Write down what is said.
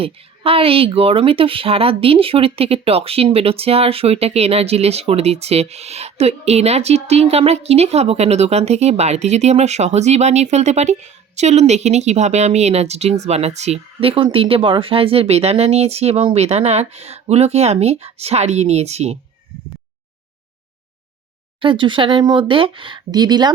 আর এই গরমে তো সারা দিন শরীর থেকে টক্সিন বেরোচ্ছে আর শরীরটাকে এনার্জিলেস করে দিচ্ছে। তো এনার্জি ড্রিঙ্ক আমরা কিনে খাবো কেন দোকান থেকে? বাড়িতে যদি আমরা সহজেই বানিয়ে ফেলতে পারি। চলুন দেখে নিই কীভাবে আমি এনার্জি ড্রিঙ্কস বানাচ্ছি। দেখুন, তিনটে বড় সাইজের বেদানা নিয়েছি এবং বেদানারগুলোকে আমি ছাড়িয়ে নিয়েছি। একটা জুসারের মধ্যে দিয়ে দিলাম।